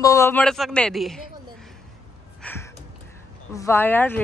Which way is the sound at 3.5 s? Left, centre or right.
Centre.